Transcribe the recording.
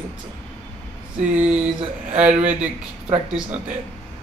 She is Ayurvedic practitioner there.